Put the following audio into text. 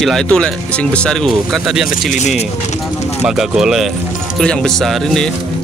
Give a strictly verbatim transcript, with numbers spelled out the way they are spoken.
Lah itu lek sing besar itu kan tadi yang kecil ini mangga golek. Terus yang besar ini.